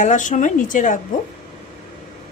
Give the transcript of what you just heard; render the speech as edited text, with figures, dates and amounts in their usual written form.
বেলার সময় নিচে রাখবো।